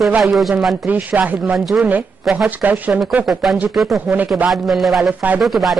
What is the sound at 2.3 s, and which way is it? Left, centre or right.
Speech, right.